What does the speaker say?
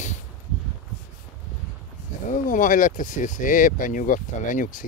Jó, majd leteszi, szépen nyugodtan lenyugszik.